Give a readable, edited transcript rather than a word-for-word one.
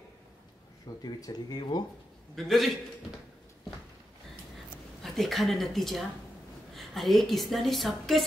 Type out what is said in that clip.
रोती हुई चली गई वो। बिंदिया जी। और देखा ना नतीजा। अरे किसना ने सबके।